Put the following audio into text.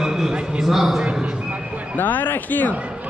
Давай, Рахим.